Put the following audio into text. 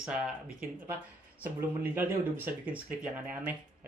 Bisa bikin apa, sebelum meninggal dia udah bisa bikin skrip yang aneh-aneh.